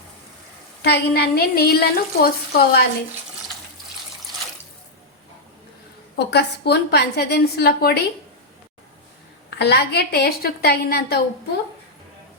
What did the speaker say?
తగినన్ని నీళ్లను పోసుకోవాలి. ఒక స్పూన్ పంచదినుసుల పొడి, అలాగే టేస్ట్కు తగినంత ఉప్పు.